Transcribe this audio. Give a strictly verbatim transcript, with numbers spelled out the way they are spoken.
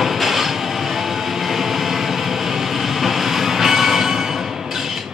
(no speech)